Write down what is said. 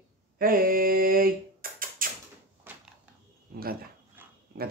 Hei. Gada.